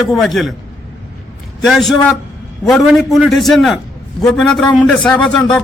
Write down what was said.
उभा केलं. त्या हिशोबात वडवणी पोलीस स्टेशननं गोपीनाथराव मुंडे साहेबाचा.